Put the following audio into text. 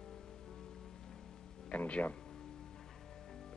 And Jim.